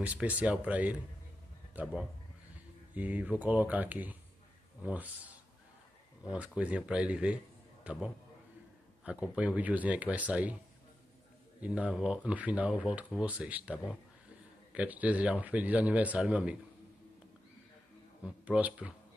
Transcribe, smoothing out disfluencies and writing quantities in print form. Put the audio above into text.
Especial para ele, tá bom? E vou colocar aqui umas coisinhas para ele ver, tá bom? Acompanhe o videozinho aí que vai sair. E no final eu volto com vocês, tá bom? Quero te desejar um feliz aniversário, meu amigo. Um próspero.